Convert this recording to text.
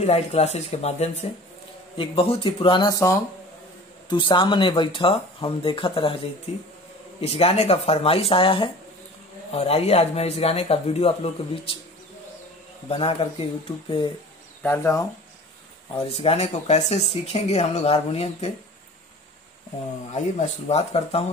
Light classes के माध्यम से एक बहुत ही पुराना सॉन्ग तू सामने बैठा हम देखत रह जैती, इस गाने का फरमाइश आया है। और आइए आज मैं इस गाने का वीडियो आप लोग के बीच बना करके यूट्यूब पे डाल रहा हूँ। और इस गाने को कैसे सीखेंगे हम लोग हारमोनियम पे, आइए मैं शुरुआत करता हूँ।